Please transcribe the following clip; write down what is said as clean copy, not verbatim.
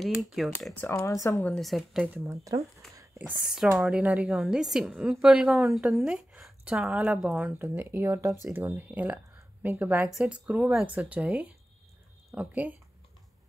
Very cute, it's ఆసమ్గా ఉంది set అయితే మాత్రం, ఎక్స్ట్రాడినరీగా ఉంది, సింపుల్గా ఉంటుంది, చాలా బాగుంటుంది. ఇయర్ టాప్స్ ఇదిగోండి ఇలా మీకు back side screw backs వచ్చాయి. ఓకే.